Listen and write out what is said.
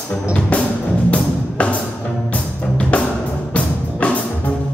(no speech)